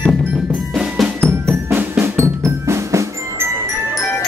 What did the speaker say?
(no speech)